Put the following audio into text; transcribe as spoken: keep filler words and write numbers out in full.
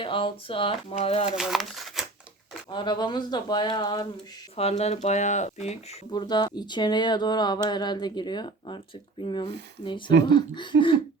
altı R mavi arabamız. Arabamız da bayağı ağırmış. Farları bayağı büyük. Burada içeriye doğru hava herhalde giriyor. Artık bilmiyorum neyse o.